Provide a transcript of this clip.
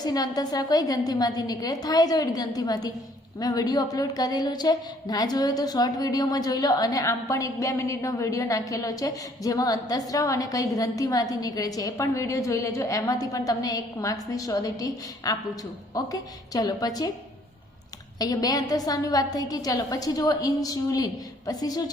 અંતઃસ્રાવ કઈ ગ્રંથિમાંથી નીકળે? થાઇરોઇડ ગ્રંથિમાંથી. મેં વિડીયો અપલોડ કરેલો છે, ના જોયો તો શોર્ટ વિડીયોમાં જોઈ લો. અને આમ પણ 1-2 મિનિટનો વિડીયો નાખેલો છે, જેમાં અંતઃસ્રાવ અને કઈ ગ્રંથિમાંથી નીકળે છે, એ પણ વિડીયો જોઈ લેજો. એમાંથી પણ તમને એક માર્ક્સની શ્યોરિટી આપું છું. ઓકે, ચલો, પછી અહીંયા બે અંતઃસ્રાવની વાત થઈ ગઈ. ચલો, પછી જુઓ ઇન્સ્યુલિન. પછી શું?